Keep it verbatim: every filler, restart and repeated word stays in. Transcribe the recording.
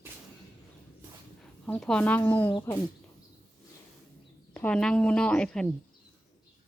ของพ่อนางหมูเพิ่น พ่อนางหมูน้อยเพิ่น